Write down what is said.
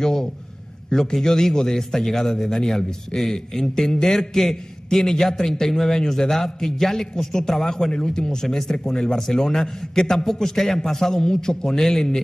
Lo que yo digo de esta llegada de Dani Alves. Entender que tiene ya 39 años de edad, que ya le costó trabajo en el último semestre con el Barcelona, que tampoco es que hayan pasado mucho con él.